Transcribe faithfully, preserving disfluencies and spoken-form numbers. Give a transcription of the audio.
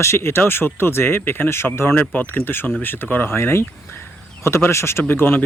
এটাও সত্য যে এখানে সব ধরনের পদ কিন্তু সন্নিবেশিত করা হয় নাই। হতে পারে ষষ্ঠ গণ।